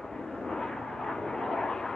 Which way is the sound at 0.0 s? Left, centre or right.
Left.